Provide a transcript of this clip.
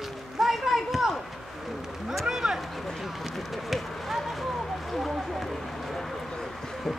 Vai, vai, gol! Vai, Ruben!